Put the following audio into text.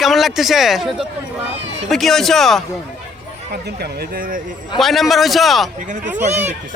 কেমন লাগতেছে? তুমি কি হয়েছ? কয় নাম্বার হয়েছ?